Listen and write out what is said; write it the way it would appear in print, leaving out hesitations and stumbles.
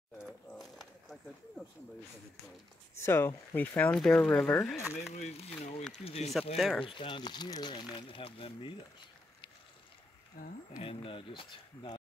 I do know somebody who has a boat. So we found Bear River. Yeah, maybe we threw the He's up there. inflatables down to here and then have them meet us. Oh. And just not.